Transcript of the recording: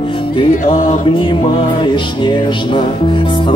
Ты обнимаешь нежно.